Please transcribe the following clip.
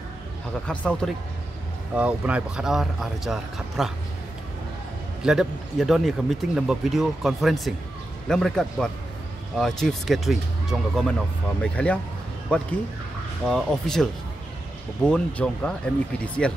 Ha ka 14 tarik u bnai ba 12, 2018. Ki la dep ïadon ïa ka meeting lyngba video conferencing lem ryngkat bad Chief Secretary jong ka Government of Meghalaya bad ki official ba bun jong ka MePDCL.